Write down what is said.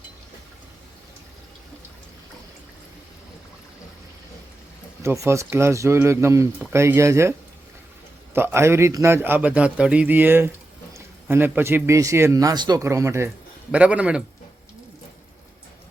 તો first class જોઈ લો, એકદમ પકાઈ ગયા છે. તો આવી રીતના જ આ બધા તળી દઈએ અને પછી બેસીએ નાસ્તો કરવા માટે. બરાબર ને મેડમ?